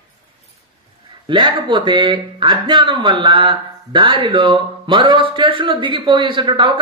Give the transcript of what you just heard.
లేకపోతే అజ్ఞానం వల్ల దారిలో మరో స్టేషన్ దిగిపోయేసేటువంటి అవకాశం.